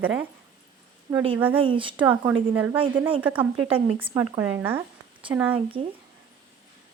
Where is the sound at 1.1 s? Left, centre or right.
Centre.